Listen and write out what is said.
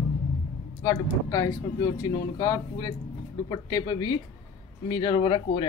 का दुपट्टा है इसमें प्योर चिनोन का, और पूरे दुपट्टे पे भी मिरर वर्क हो रहा।